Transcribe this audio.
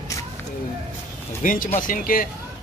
Winch machine के।